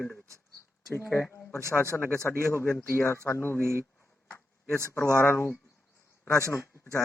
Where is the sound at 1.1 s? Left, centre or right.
Left.